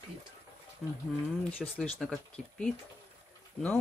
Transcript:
Угу, еще слышно, как кипит. Но